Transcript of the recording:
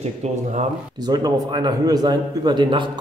Steckdosen haben. Die sollten aber auf einer Höhe sein über den Nacht.